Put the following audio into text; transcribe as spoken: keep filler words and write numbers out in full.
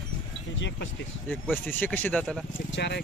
त्यांची एक पस्तीस. एक पस्तीस. हे कशी दाताला? एक चार.